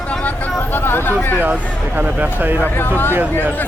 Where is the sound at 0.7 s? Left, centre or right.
Left.